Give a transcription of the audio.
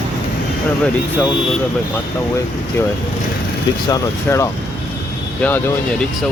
અને ભાઈ રિક્ષાઓનું તો ભાઈ માતા હોય કહેવાય, રિક્ષાનો છેડો જ્યાં જવો ત્યાં રિક્ષા.